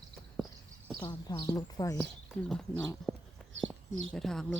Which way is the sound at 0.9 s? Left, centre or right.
Centre.